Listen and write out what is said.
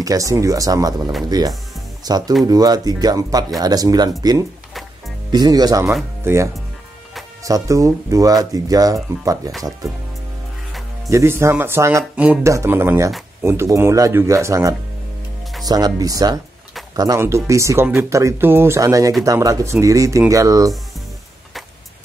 Casing juga sama teman-teman itu ya. 1, 2, 3, 4 ya, ada 9 pin. Di sini juga sama tuh ya. 1, 2, 3, 4 ya, 1. Jadi sangat, sangat mudah teman-teman ya. Untuk pemula juga sangat sangat bisa. Karena untuk PC komputer itu seandainya kita merakit sendiri tinggal